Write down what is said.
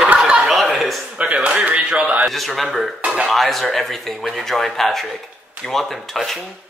To be honest. Okay, let me redraw the eyes. Just remember, the eyes are everything when you're drawing Patrick. You want them touching?